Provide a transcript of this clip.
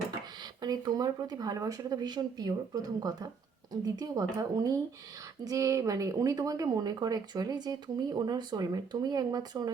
মানে তোমার প্রতি ভালোবাসাটা তো ভীষণ পিওর, প্রথম কথা। দ্বিতীয় কথা, উনি যে মানে উনি তোমাকে মনে করে অ্যাকচুয়ালি যে তুমি ওনার সোলমেট, তুমি একমাত্র।